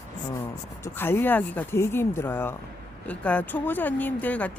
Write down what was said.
좀 관리하기가 되게 힘들어요. 그러니까 초보자님들 같은